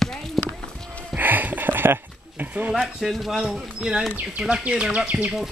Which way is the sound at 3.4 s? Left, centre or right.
Centre.